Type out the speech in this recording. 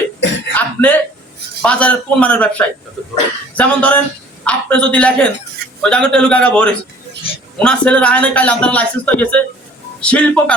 আপনি বাজারের কোন মানের ব্যবসায়ী? যেমন ধরেন আপনি যদি লেখেন ওই জায়গায় টেলু কাকা ভরে ওনার ছেলে রায়নে কাল আপনার লাইসেন্সটা গেছে শিল্প।